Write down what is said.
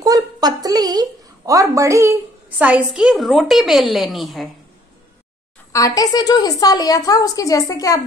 बिल्कुल पतली और बड़ी साइज की रोटी बेल लेनी है। आटे से जो हिस्सा लिया था उसकी जैसे कि आप